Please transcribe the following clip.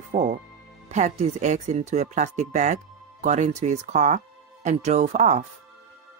Packed his axe into a plastic bag, got into his car, and drove off.